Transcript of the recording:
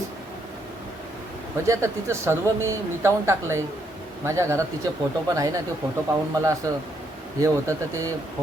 म्हणजे आता तिचं सर्व मी मिटावून टाकलं आहे. माझ्या घरात तिचे फोटो पण आहे ना, ते फोटो पाहून मला असं हे होतं, तर ते.